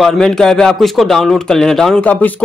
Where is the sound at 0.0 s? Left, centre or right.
Centre.